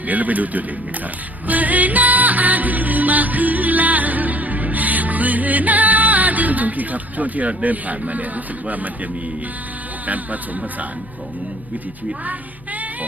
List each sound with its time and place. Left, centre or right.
0.1 s speech: right
1.5 s music: right